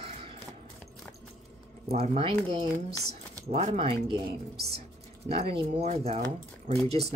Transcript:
A lot of mind games. A lot of mind games. Not anymore, though, or you're just